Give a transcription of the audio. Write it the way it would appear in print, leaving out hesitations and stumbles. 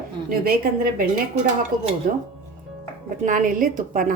ನೀವು ಬೇಕಂದರೆ ಬೆಣ್ಣೆ ಕೂಡ ಹಾಕೋಬಹುದು, ಬಟ್ ನಾನಿಲ್ಲಿ ತುಪ್ಪನ.